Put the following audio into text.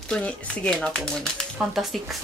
当にすげえなと思います。 Fantastic。